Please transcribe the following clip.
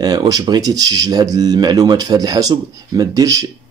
واش بغيتي تسجل هاد المعلومات في هاد الحاسوب، ما ديرش.